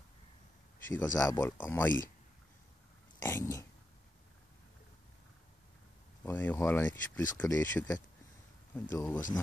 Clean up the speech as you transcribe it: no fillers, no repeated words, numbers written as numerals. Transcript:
És igazából a mai ennyi. Olyan jó hallani kis prüszkölésüket, hogy dolgoznak.